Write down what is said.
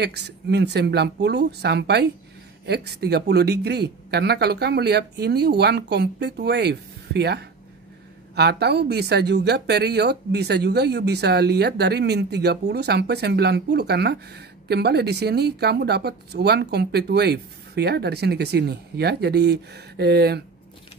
X min 90 sampai X 30 degree. Karena kalau kamu lihat ini one complete wave ya. Atau bisa juga period, bisa juga you bisa lihat dari min 30 sampai 90, karena kembali di sini kamu dapat one complete wave ya, dari sini ke sini ya. Jadi.